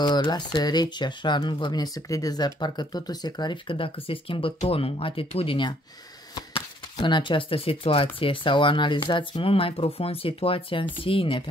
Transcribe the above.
Lasă rece, așa, nu vă vine să credeți, dar parcă totul se clarifică dacă se schimbă tonul, atitudinea în această situație sau analizați mult mai profund situația în sine.